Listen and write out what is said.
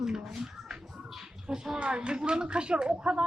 Kaşar ve buranın kaşarı o kadar.